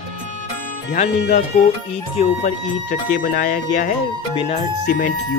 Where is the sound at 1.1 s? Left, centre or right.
Left.